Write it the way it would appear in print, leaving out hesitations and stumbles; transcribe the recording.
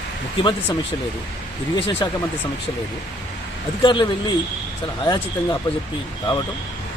ముఖ్యమంత్రి సమీక్ష లేదు, ఇరిగేషన్ శాఖ మంత్రి సమీక్ష లేదు. అధికారులు వెళ్ళి చాలా ఆయాచితంగా అప్పజెప్పి రావటం.